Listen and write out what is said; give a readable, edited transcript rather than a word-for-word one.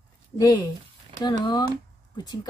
네, 저는 부침가.